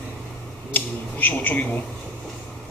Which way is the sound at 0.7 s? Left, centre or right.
Left.